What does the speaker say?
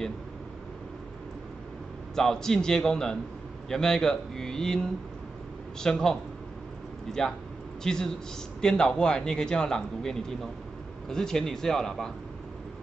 找进阶功能，有没有一个语音声控？底下其实颠倒过来，你也可以叫它朗读给你听哦。可是前提是要喇叭。